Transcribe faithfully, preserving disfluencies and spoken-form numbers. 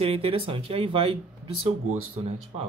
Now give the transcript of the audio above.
Seria interessante. E aí vai do seu gosto, né? Tipo, ah,